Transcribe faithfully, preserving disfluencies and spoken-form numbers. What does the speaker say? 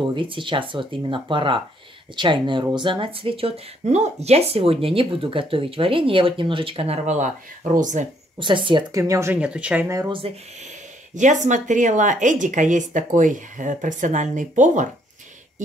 Сейчас вот именно пора, чайная роза, она цветет. Но я сегодня не буду готовить варенье. Я вот немножечко нарвала розы у соседки. У меня уже нету чайной розы. Я смотрела Эдика, есть такой профессиональный повар.